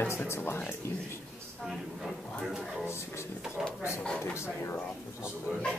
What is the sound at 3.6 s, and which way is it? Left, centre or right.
Speech, centre.